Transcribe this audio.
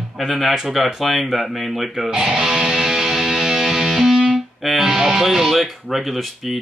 And then the actual guy playing that main lick goes. And I'll play the lick regular speed.